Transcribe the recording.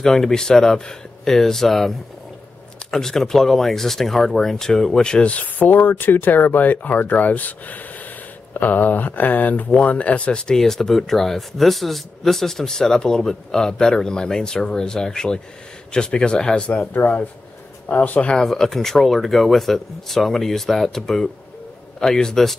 Going to be set up is I'm just going to plug all my existing hardware into it, which is 4 2 terabyte hard drives and one SSD as the boot drive. This system's set up a little bit better than my main server is actually, just because it has that drive. I also have a controller to go with it, so I'm going to use that to boot. I use this.